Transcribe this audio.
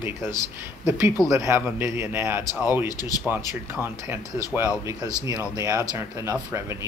Because the people that have a million ads always do sponsored content as well, because, you know, the ads aren't enough revenue.